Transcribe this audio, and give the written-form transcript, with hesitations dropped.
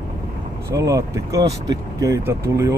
Salaattikastikkeita tuli.